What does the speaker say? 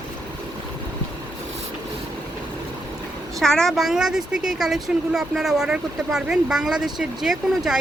সারা বাংলাদেশ থেকে এই কালেকশনগুলো আপনারা অর্ডার করতে পারবেন, বাংলাদেশের যে কোনো জায়গা।